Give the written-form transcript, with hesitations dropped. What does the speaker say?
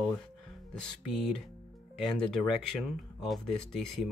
Both the speed and the direction of this DC